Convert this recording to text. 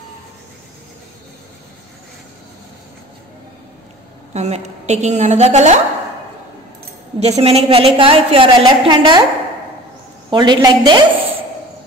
I'm taking another color. जैसे मैंने पहले कहा, if you are a left hander, hold it like this.